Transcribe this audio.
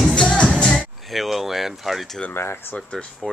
Halo LAN party to the max. Look, there's 4